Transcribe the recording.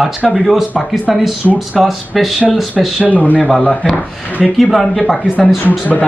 आज का video Pakistani suits का स्पेशल स्पेशल होने वाला है। एक ही ब्रांड के पाकिस्तानी सूट्स।